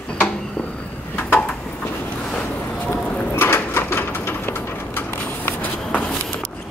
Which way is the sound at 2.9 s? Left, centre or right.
Left.